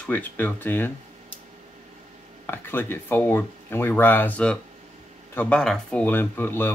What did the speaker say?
Switch built in. I click it forward and we rise up to about our full input level.